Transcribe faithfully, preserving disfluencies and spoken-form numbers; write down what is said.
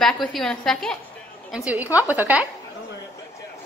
Back with you in a second and see what you come up with, okay?